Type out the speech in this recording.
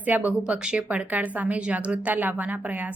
બહુપક્ષીય પડકાર સામે જાગૃતતા લાવવાના પ્રયાસ.